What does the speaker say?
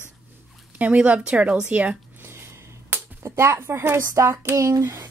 And we love turtles here. Got that for her stocking.